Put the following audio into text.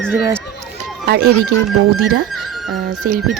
আর এদিকে বৌদিরা সেলফি।